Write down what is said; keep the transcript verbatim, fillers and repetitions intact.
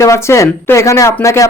পারছেন? তো এখানে আপনাকে।